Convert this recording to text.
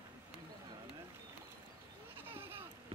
Ne?